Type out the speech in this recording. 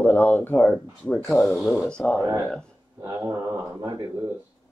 On card Ricardo Louis autograph. I don't know. It might be Lewis.